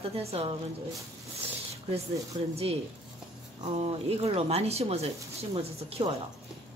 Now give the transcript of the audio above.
따뜻해서 그래서 그런지 이걸로 많이 심어져서 키워요.